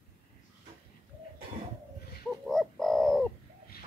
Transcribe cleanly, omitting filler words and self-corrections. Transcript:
(no speech)